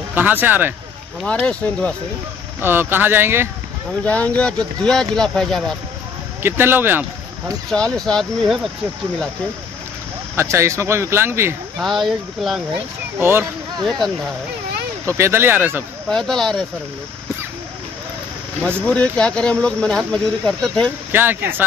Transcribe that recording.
कहाँ से आ रहे हैं? हमारे सेंधवा से। कहाँ जाएंगे? हम जाएंगे अयोध्या, जिला फैजाबाद। कितने लोग हैं आप? हम 40 आदमी हैं, बच्चे बच्चे मिला के। अच्छा, इसमें कोई विकलांग भी है? हाँ, एक विकलांग है। और? एक अंधा है। तो पैदल ही आ रहे हैं सब? पैदल आ रहे हैं सर हम लोग। मजबूरी क्या करें, हम लोग मेहनत मजदूरी करते थे। क्या?